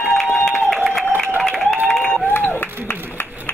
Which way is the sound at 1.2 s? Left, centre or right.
Centre.